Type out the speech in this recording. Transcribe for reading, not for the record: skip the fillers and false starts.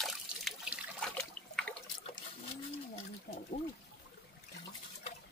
Ui.